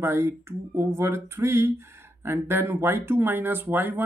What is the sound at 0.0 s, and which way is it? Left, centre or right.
Speech, right.